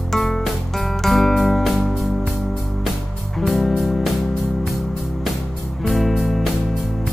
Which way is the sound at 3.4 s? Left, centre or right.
Centre.